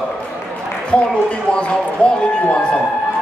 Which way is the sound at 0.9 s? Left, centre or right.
Left.